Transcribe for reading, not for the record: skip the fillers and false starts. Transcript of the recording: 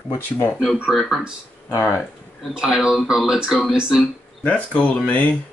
What you want? No preference. All right. A title called Let's Go Missing. That's cool to me.